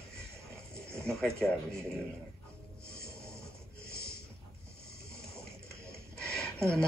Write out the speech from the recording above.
Ну хотя бы, Сережа.